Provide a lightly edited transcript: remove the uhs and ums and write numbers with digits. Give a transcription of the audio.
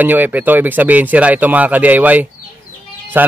UF ito, ibig sabihin sira ito mga ka-DIY. Sana